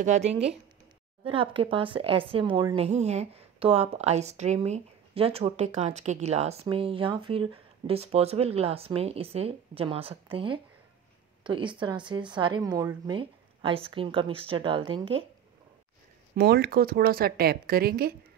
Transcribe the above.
लगा देंगे। अगर आपके पास ऐसे मोल्ड नहीं है तो आप आइस ट्रे में या छोटे कांच के गिलास में या फिर डिस्पोजेबल ग्लास में इसे जमा सकते हैं। तो इस तरह से सारे मोल्ड में आइसक्रीम का मिक्सचर डाल देंगे। मोल्ड को थोड़ा सा टैप करेंगे।